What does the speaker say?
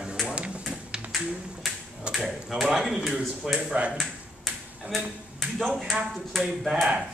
One, two. Okay, now what I'm going to do is play a fragment, and then you don't have to play back.